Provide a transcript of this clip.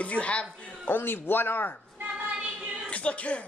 If you have only one arm? Because I can.